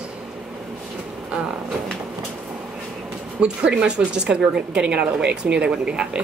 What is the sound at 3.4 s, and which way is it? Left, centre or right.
A woman's voice, right.